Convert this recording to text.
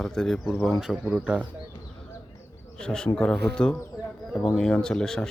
ভারতের এই পূর্ব অংশ পুরোটা শাসন করা হতো এবং এই অঞ্চলের।